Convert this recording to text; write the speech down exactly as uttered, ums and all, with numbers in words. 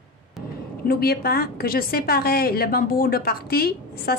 N'oubliez pas que je séparais le bambou de parties. Ça,